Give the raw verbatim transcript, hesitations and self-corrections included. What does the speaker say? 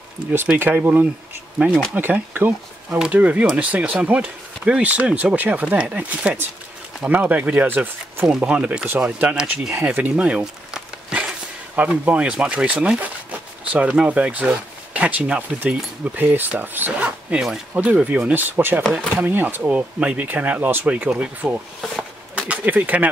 U S B cable and manual. Okay, cool. I will do a review on this thing at some point very soon, so watch out for that. In fact, my mailbag videos have fallen behind a bit because I don't actually have any mail. I haven't been buying as much recently, so the mailbags are catching up with the repair stuff. So anyway, I'll do a review on this. Watch out for that coming out, or maybe it came out last week or the week before. If, if it came out